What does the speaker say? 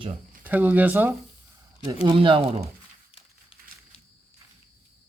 태극에서 이제 음양으로.